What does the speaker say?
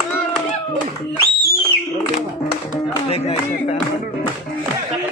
देखना इसमें।